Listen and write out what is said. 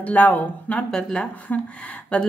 Badlao, not badla.